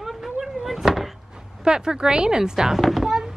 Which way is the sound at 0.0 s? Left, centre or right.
Centre.